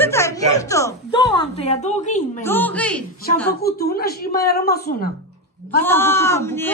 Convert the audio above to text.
Cât ai multă? Două am tăiat, două găini mai Două găini. Și am făcut una și mai a rămas una. Asta am făcut o bucată.